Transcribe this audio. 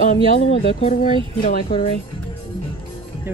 Yellow one, the corduroy. You don't like corduroy?